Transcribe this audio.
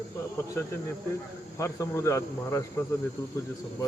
पक्षाचे नेते फार समृद्ध, आज महाराष्ट्राचं नेतृत्व जे सांभाळ.